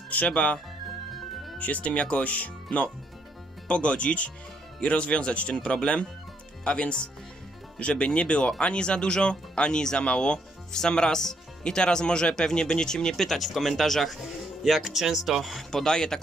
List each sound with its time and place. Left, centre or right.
0.1 s speech: left
1.6 s speech: left; by 14.1 s centre
14.6 s speech: centre
15.7 s speech: centre